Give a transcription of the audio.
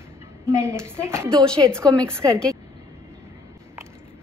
मैं लिपस्टिक दो शेड्स को मिक्स करके।